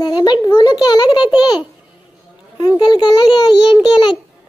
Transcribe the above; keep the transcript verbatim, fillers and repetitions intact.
है, बट वो लोग क्या अलग रहते हैं? अंकल का अलग है और ये आंटी अलग।